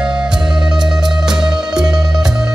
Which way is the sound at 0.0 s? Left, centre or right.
Centre.